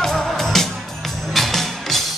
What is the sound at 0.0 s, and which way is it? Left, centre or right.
Music, centre.